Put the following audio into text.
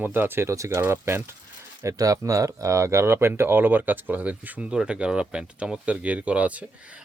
মধ্যে আছে, এটা হচ্ছে গারারা প্যান্ট। এটা আপনার গারারা প্যান্টে অল ওভার কাজ করা আছে। কি সুন্দর একটা গারারা প্যান্ট, চমৎকার গের করা আছে।